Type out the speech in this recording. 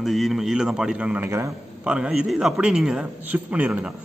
வந்து ஈல தான் பாடியிருக்காங்கன்னு நினைக்கிறேன். பாருங்கள், இது அப்படியே நீங்கள் ஷிஃப்ட் பண்ணிட வேண்டியதான்.